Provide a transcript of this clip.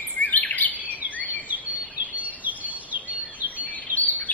(no speech)